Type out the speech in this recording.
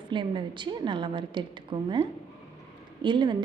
ஃப்ளேமில் வச்சு நல்லா வறுத்து எடுத்துக்கோங்க. எள்ளு வந்து